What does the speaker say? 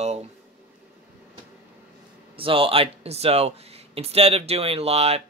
So instead of doing live,